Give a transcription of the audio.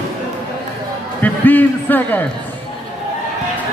15 seconds.